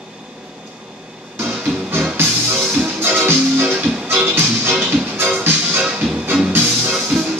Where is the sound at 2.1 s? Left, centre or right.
Right.